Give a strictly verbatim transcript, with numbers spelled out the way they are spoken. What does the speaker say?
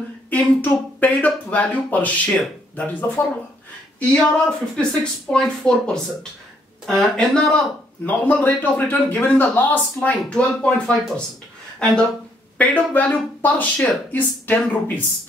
Into paid up value per share. That is the formula. E R R fifty-six point four percent. Uh, N R R, normal rate of return given in the last line, twelve point five percent. And the paid up value per share is ten rupees.